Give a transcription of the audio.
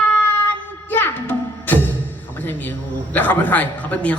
นจ้ะ เขาไม่ใช่เมียกู แล้วเขาเป็นใคร เขาเป็นเมีย